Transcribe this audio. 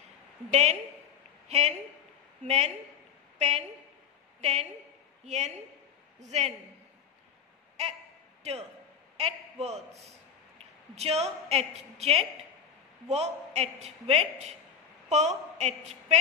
Den, hen, men, pen, ten, yen, zen. At, at words. J at jet, W at wet, P at pet.